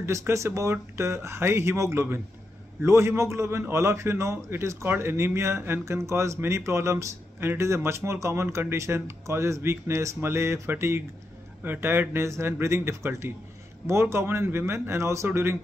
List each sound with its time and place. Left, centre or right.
0.0 s speech: right